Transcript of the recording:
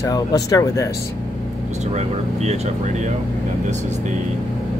So let's start with this. Just a regular VHF radio, and this is the